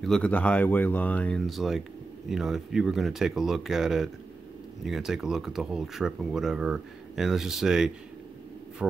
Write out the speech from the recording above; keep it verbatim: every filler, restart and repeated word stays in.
You look at the highway lines, like, you know, if you were gonna take a look at it, you're gonna take a look at the whole trip and whatever. And let's just say, for